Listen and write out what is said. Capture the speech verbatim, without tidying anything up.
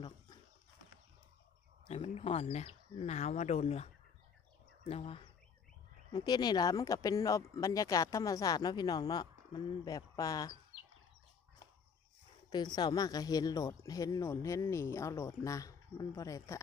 ดอก ให้มันห่อนเนี่ยหนาวมาโดนละ นะวะ บางทีนี่ล่ะมันก็เป็นบรรยากาศธรรมชาติเนาะพี่น้องเนาะมันแบบป่า ตื่นเช้ามากก็เห็นโหลดเห็นโหนนเห็นหนีเอาโหลดนะมันบ่ได้